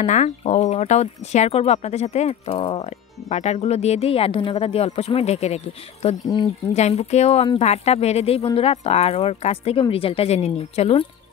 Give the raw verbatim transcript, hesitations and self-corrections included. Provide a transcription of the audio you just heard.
না, ও ওটাও শেয়ার করবো আপনাদের সাথে। তো বাটারগুলো দিয়ে দিই আর ধনেপাতা দিয়ে অল্প সময় ঢেকে রাখি। তো জাইম্বুকেও আমি ভাতটা বেড়ে দিই বন্ধুরা, তো আর ওর কাছ থেকে আমি রেজাল্টটা জেনে নিই। চলুন।